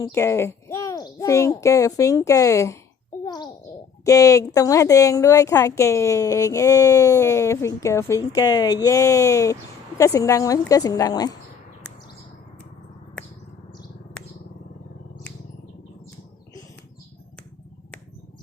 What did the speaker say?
Finger finger finger เก่งตบมือให้ตัวเองด้วยค่ะเก่ง เอ้ finger finger เย่ finger เสียงดังไหม finger เสียงดังไหม